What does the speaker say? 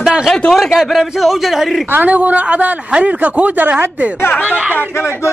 Haddaan qaybta wararka ee barnaamijyada u jara xiriirka. Aniguna adaan xiriirka kuu jaray haddeer.